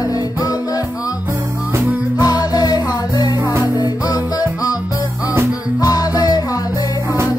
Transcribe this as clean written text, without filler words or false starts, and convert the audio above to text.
Halle, halle, halle. Halle, halle, halle. Halle, halle, halle.